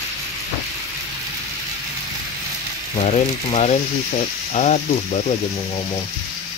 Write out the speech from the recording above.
Kemarin sih saya, aduh, baru aja mau ngomong.